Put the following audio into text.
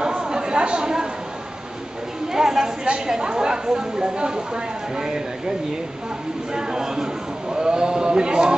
Là, c'est là qu'il y a un gros bout, là. Elle a gagné.